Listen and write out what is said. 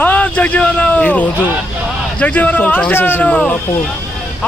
ఈరోజు జగజీవనరావు ఉప్పల్ కాన్స్టిట్యున్సీ మల్లాపూర్.